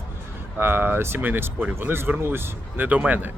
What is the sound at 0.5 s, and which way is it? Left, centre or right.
A man's voice, right.